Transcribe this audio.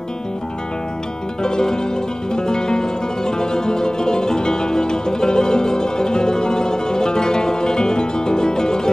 (no speech)